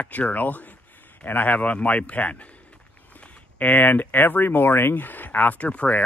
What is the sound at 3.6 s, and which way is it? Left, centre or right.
Speech, left.